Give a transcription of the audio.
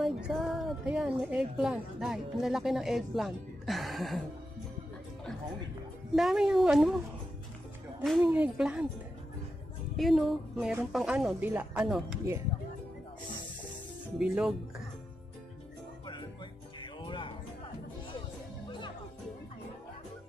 My God! Ayan, may eggplant. Dai, ang lalaki ng eggplant. Dami yung ano, daming eggplant. Yun oh, meron pang ano, dila, ano, yeah. Bilog.